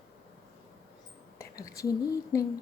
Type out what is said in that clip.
ใส่ผักชีนิดนึง